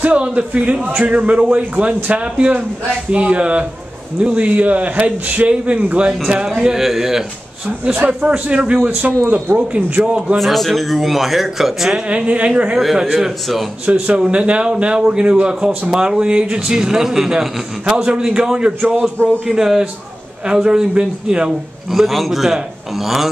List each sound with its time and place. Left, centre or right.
0.0 s a man's voice: right
6.8 s a man's voice: centre
7.8 s speech: right
8.1 s a man's voice: right
10.4 s a man's voice: centre
12.1 s a man's voice: right
12.7 s a man's voice: centre
13.8 s a man's voice: right
21.9 s a man's voice: centre